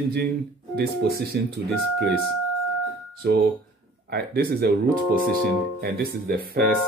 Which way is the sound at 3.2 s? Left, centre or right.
Right.